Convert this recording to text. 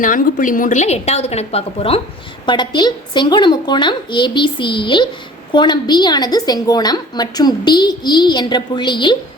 4.3 எட்டாவது கணக்கு பார்க்க போகிறோம். படத்தில் செங்கோண முக்கோணம் ABCயில் கோணம் B ஆனது செங்கோணம் மற்றும் DE என்ற புள்ளியில்